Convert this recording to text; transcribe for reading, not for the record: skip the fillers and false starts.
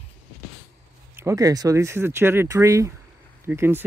Okay, so this is a cherry tree. You can see.